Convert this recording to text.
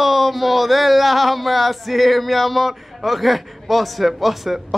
Modélame así, mi amor. Ok, pose, pose.